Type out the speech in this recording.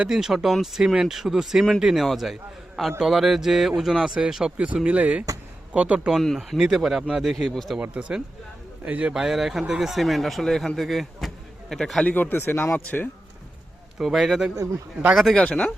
300 ton cement শুধু সিমেন্টই নেওয়া যায়, আর ট্রলারের যে ওজন আছে সব কিছু মিলে কত টন নিতে পারে আপনারা দেখেই বুঝতে পারতেছেন। এই যে ভাইয়েরা এখান থেকে সিমেন্ট আসলে এখান থেকে এটা খালি করতেছে, নামাচ্ছে। তো ভাইটা ঢাকা থেকে আসে না?